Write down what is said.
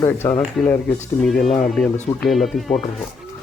ஆயிடுச்சு. அதனால் கீழே இறக்கி வச்சுட்டு மீதியெல்லாம் அப்படியே அந்த சூட்லேயே எல்லாத்தையும் போட்டுருக்கோம்.